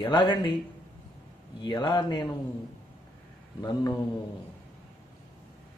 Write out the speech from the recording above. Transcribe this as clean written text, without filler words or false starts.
ఎలాగండి, ఎలా నేను నన్ను.